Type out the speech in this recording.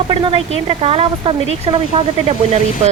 രൂപപ്പെടുന്നതായി കേന്ദ്ര കാലാവസ്ഥാ നിരീക്ഷണ വിഭാഗത്തിന്റെ മുന്നറിയിപ്പ്.